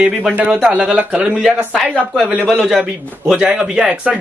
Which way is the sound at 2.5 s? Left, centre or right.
Centre.